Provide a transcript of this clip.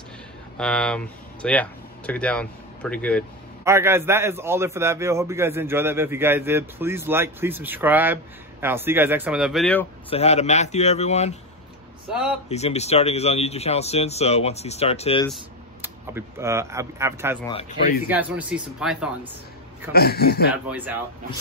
So yeah, took it down pretty good. All right, guys, that is all there for that video. Hope you guys enjoyed that video. If you guys did, please like, please subscribe, and I'll see you guys next time in that video. Say hi to Matthew, everyone. What's up? He's gonna be starting his own YouTube channel soon, so once he starts his, I'll be advertising like crazy. Hey, if you guys want to see some pythons, come check these bad boys out.